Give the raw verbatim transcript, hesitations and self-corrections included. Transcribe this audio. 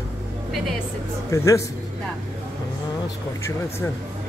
pedeset. pedeset? Da. A, skočila je cena.